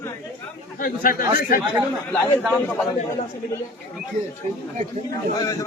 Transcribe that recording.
লাইনে দাঁড়ান তো।